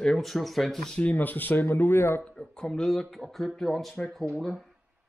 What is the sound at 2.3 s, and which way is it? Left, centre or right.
Speech, centre.